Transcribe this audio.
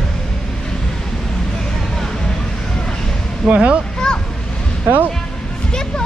You want help? Help. Help? Skip.